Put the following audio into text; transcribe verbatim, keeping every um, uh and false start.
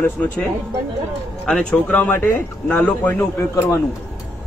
નો છે અને છોકરાઓ માટે નાલો પોઈન્ટનો ઉપયોગ કરવાનું.